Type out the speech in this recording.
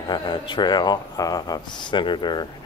Trail of Senator